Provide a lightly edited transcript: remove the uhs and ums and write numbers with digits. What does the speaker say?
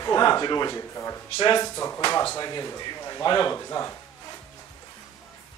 Koliko će dođe, kralj? Šesticu ako imaš legendu. Valjalo bi, znaš.